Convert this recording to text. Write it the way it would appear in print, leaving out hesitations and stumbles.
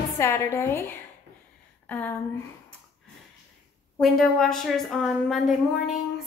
Saturday. Window washers on Monday morning.